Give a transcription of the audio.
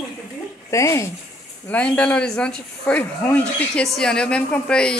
Tem? Lá em Belo Horizonte foi ruim de piqui esse ano. Eu mesmo comprei.